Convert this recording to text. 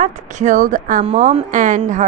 Killed a mom and her.